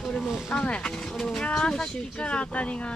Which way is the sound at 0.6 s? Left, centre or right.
Left.